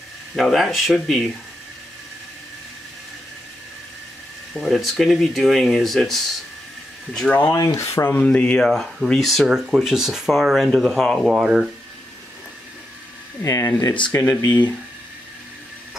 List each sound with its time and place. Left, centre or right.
0.4 s speech: centre
4.6 s speech: centre
7.2 s speech: centre
7.5 s rub: left
8.1 s speech: centre
8.5 s speech: centre
13.4 s rub: left
14.1 s speech: left